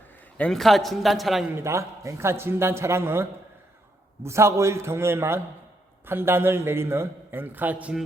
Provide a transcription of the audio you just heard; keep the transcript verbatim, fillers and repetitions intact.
엔카 진단 차량입니다. 엔카 진단 차량은 무사고일 경우에만 판단을 내리는 엔카 진단.